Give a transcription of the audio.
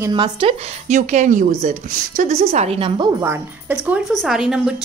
In mustard, you can use it. So this is saree number 1. Let's go in for saree number